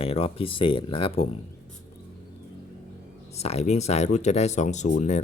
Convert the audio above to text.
ในรอบพิเศษนะครับผม สายวิ่งสายรูดจะได้ 20 ใน